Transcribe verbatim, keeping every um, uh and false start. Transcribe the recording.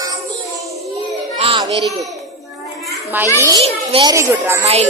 Ah, very good. மயில், very good ரா, மயில்.